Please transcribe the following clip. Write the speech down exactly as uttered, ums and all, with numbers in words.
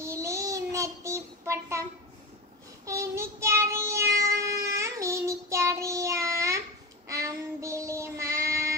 നെറ്റിപ്പട്ടം. എനിക്കറിയാം, എനിക്കറിയാം, അമ്പിളിമാ.